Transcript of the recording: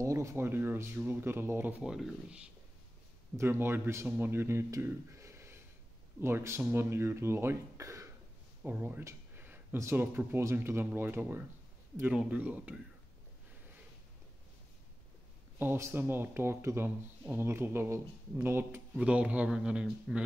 Lot of ideas, you will get a lot of ideas. There might be someone you need to, like someone you'd like, alright, instead of proposing to them right away. You don't do that, do you? Ask them out, talk to them on a little level, not without having any